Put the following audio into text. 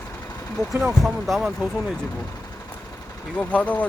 뭐 그냥 가면 나만 더 손해지 뭐. 이거 받아가지고.